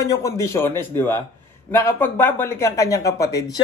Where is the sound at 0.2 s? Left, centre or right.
Centre.